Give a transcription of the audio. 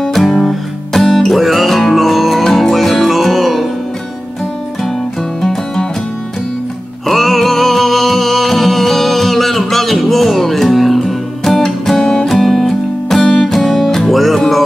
Way up north, way up north. Oh Lord, let the black is rolling. Way up north.